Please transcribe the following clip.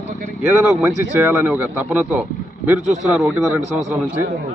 ఏదైనా ఒక మంచి చేయాలని ఒక తపనతో మీరు చూస్తున్నారు 1.5-2 సంవత్సరాల నుంచి.